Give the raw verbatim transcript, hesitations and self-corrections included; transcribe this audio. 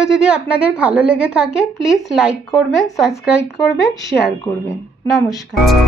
যদি আপনাদের ভালো লেগে থাকে প্লিজ লাইক করবেন, সাবস্ক্রাইব করবেন, শেয়ার করবেন। নমস্কার।